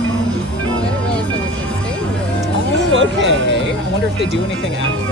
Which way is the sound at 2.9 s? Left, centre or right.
Right.